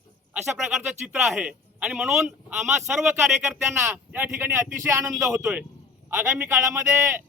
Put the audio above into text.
अशा प्रकारचं चित्र आहे आणि म्हणून आम्हा सर्व कार्यकर्त्यांना या ठिकाणी अतिशय आनंद होतोय. आगामी काळामध्ये.